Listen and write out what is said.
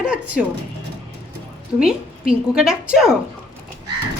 ডাকছো তুমি? পিঙ্কুকে ডাকছো?